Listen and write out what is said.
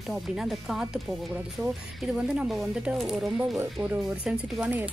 அப்படின்னா அந்த காற்று போகக்கூடாது. ஸோ இது வந்து நம்ம வந்துட்டு ரொம்ப ஒரு சென்சிட்டிவான.